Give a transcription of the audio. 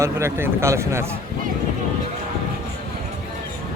তারপরে একটা কিন্তু কালেকশন আছে।